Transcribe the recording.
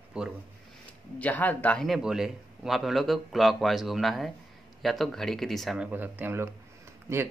पूर्व। जहाँ दाहिने बोले वहाँ पे हम लोग को क्लॉकवाइज घूमना है या तो घड़ी की दिशा में बोल सकते हैं हम लोग। ये।